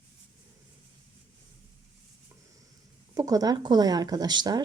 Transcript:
Bu kadar kolay arkadaşlar.